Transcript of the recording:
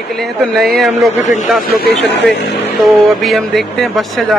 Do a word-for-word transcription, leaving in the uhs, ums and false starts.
निकले हैं तो नए हैं हम लोग भी फिंटास लोकेशन पे, तो अभी हम देखते हैं बस से जा।